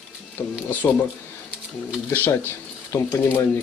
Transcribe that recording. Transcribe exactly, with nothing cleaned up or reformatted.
Там особо дышать в том понимании,